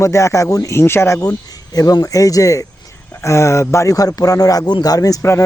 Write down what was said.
মধ্যে এক আগুন, হিংসার আগুন, এবং এই যে বাড়িঘর পোড়ানোর আগুন, গার্মেন্টস পোড়ানোর।